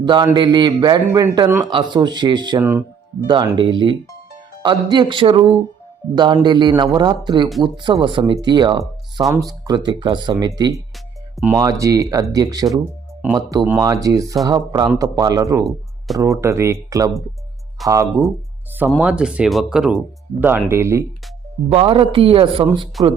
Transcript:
Dandeli badminton association Dandeli, ಅಧ್ಯಕ್ಷರು, ದಾಂಡೇಲಿ ನವರಾತ್ರಿ ಉತ್ಸವ ಸಮಿತಿಯ ಸಾಂಸ್ಕೃತಿಕ ಸಮಿತಿ, ಮಾಜಿ ಅಧ್ಯಕ್ಷರು ಮತ್ತು ಮಾಜಿ ಸಹ ಪ್ರಾಂತಪಾಲರು, ರೋಟರಿ ಕ್ಲಬ್ ಹಾಗೂ ಸಮಾಜ ಸೇವಕರು, ದಾಂಡೇಲಿ. ಭಾರತೀಯ ಸಂಸ್ಕೃತಿ.